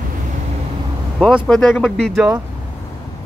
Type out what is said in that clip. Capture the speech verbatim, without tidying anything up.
Boss, pwede ako mag-video?